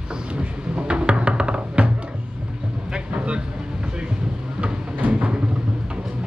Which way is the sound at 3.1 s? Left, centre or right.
Right.